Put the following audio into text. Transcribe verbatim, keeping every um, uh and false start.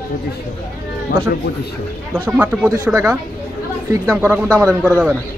পঁচিশশো। দর্শক পঁচিশশো। দর্শক মাত্র পঁচিশশো টাকা ফিক্স দাম, কোনো রকম দামাদামি করা যাবে না।